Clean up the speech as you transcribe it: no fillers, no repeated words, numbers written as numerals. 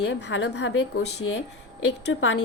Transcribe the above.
ভালোভাবে কষিয়ে একটু পানি।